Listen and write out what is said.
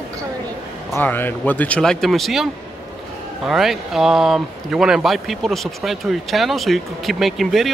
Coloring. All right. Well, did you like the museum? All right. You want to invite people to subscribe to your channel so you can keep making videos?